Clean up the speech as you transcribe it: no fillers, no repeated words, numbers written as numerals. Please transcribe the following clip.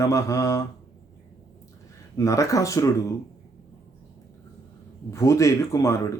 నమః. నరకాసురుడు భూదేవి కుమారుడు.